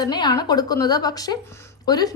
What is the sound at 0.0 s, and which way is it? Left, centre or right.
A woman's voice, centre.